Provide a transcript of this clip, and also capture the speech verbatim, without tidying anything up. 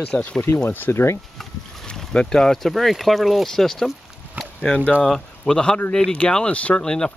That's what he wants to drink. But uh, it's a very clever little system. And uh, with a hundred eighty gallons, certainly enough.